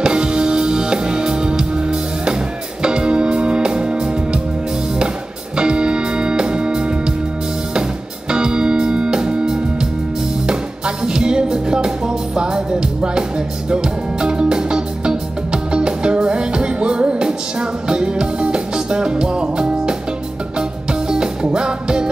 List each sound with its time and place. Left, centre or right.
0.0 s music: right
5.6 s organ: right
8.3 s music: right
11.1 s music: centre
21.1 s music: centre